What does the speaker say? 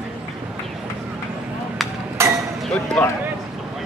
Good cut.